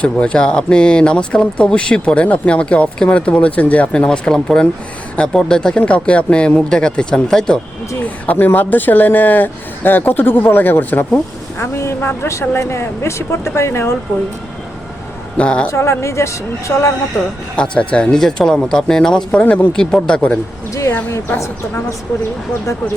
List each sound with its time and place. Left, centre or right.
0.0 s speech: centre
4.4 s speech: centre
8.0 s speech: left
11.6 s speech: left
11.9 s speech: left
15.4 s speech: centre
15.6 s a woman's voice: left
17.6 s speech: centre
19.4 s speech: left
19.7 s speech: centre
21.3 s a woman's voice: left